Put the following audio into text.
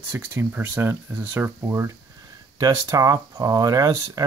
16% as a surfboard. Desktop, it has